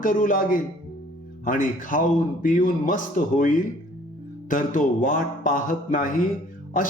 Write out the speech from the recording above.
करू लागेल आणि खाऊन पिऊन मस्त होईल, तर तो वाट पाहत नाही.